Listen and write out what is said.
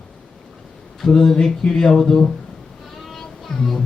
ಕುಲದಲ್ಲಿ ಕೀಳು ಯಾವುದು?